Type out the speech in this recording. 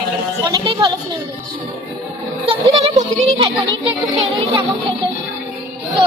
অনেকটাই ভালো স্মেল দিচ্ছে। সবজি তো আমরা প্রতিদিনই খাই, পনিরটা একটু খেয়ে দেখি কেমন খেতে। তো।